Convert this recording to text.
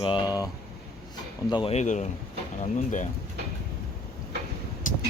온다고 애들은 안 왔는데.